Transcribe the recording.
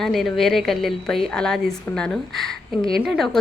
నేను వేరే కళ్ళు వెళ్ళిపోయి అలా తీసుకున్నాను. ఇంకేంటంటే.